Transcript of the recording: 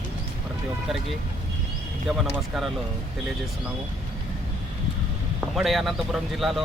ప్రతి ఒక్కరికి ఉద్యమ నమస్కారాలు తెలియజేస్తున్నాము. ఉమ్మడి అనంతపురం జిల్లాలో.